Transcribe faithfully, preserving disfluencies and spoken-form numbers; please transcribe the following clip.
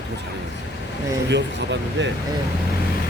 더 잘해놨어요. 네. 저도 여수 가봤는데 네.